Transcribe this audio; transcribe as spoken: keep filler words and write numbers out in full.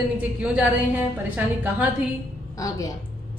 नीचे क्यों जा रहे हैं, परेशानी कहाँ थी। आ गया।